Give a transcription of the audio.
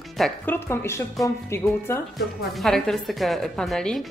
Tak, krótką i szybką w pigułce. Dokładnie. Charakterystykę paneli.